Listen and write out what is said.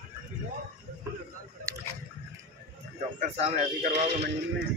Doctor साहब ऐसे ही करवाओगे मंडी में?